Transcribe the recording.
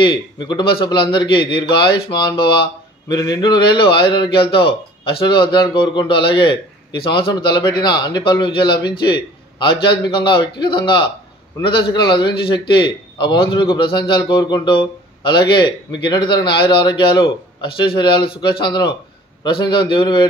మీ కుటుంబ సభ్యులందరికీ దీర్ఘాయుష్మాన్ భవ. మీరు నిండు నూరేళ్ళు ఆయురారోగ్యాలతో అష్టోత్తరాన్ని కోరుకుంటూ, అలాగే ఈ సంవత్సరం తలపెట్టిన అన్ని పనులు విజయం లభించి ఆధ్యాత్మికంగా వ్యక్తిగతంగా ఉన్నత శిఖరాలు అధిరించే శక్తి ఆ భగవంతుడు మీకు ప్రశంసాలు కోరుకుంటూ, అలాగే మీకు ఎన్నటి తరగని ఆయుర ఆరోగ్యాలు అష్టైశ్వర్యాలు సుఖశాంతులను ప్రశంసలు దేవుని.